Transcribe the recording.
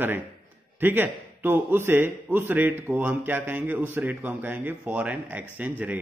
करें, ठीक है, तो उस रेट को हम क्या कहेंगे, उस रेट को हम कहेंगे foreign exchange rate.